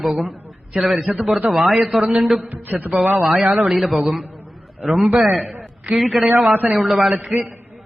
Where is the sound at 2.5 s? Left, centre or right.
Right.